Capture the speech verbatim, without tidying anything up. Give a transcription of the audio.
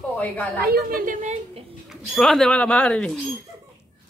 Oiga, ay, humildemente. ¿Dónde va la Marvin?